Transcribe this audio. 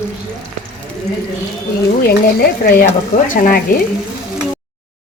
ಇವು ಎಣ್ಣೆಯಲ್ಲೇ ಫ್ರೈ ಆಗಬೇಕು ಚೆನ್ನಾಗಿ.